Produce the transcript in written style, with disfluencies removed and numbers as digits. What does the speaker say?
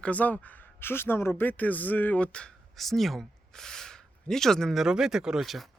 Казав, що ж нам робити з от снігом. Нічого з ним не робити, коротше.